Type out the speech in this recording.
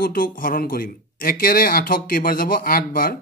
টোক হৰণ কৰিম। একেৰে 8ক কেইবাৰ যাব? 8 বাৰ।